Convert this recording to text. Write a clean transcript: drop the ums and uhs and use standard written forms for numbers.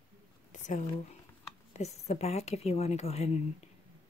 So this is the back if you want to go ahead and